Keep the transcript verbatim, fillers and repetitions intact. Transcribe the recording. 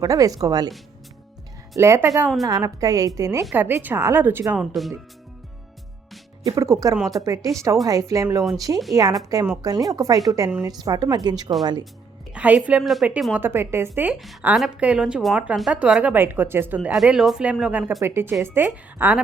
కూడా వేసుకోవాలి. లేతగా ఉన్న ఆనపకాయ అయితేనే కర్రీ చాలా రుచిగా ఉంటుంది. ఇప్పుడు కుక్కర్ మూత పెట్టి స్టవ్ హై ఫ్లేమ్లో ఉంచి ఈ ఆనపకాయ ముక్కల్ని ఒక five to ten minutes పాటు మగ్గించుకోవాలి. హై ఫ్లేమ్లో పెట్టి మూత పెట్టేస్తే ఆనపకాయలోంచి వాటర్ అంతా త్వరగా బయటకు వచ్చేస్తుంది. అదే లో ఫ్లేమ్లో కనుక పెట్టి చేస్తే ఆనప.